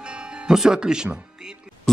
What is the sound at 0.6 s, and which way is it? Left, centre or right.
Speech, centre.